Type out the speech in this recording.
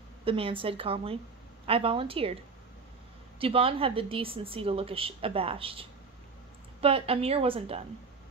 The man said calmly. I volunteered. Duban had the decency to look abashed. But Amir wasn't done.